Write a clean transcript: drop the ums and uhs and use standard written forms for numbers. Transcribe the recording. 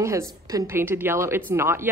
Has been painted yellow. It's not